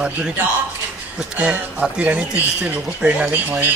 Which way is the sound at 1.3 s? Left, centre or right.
Centre.